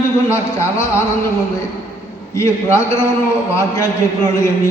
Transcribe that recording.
నాకు చాలా ఆనందంగా ఉంది. ఈ ప్రోగ్రాంలో వాక్యాలు చెప్పిన వాళ్ళు కానీ.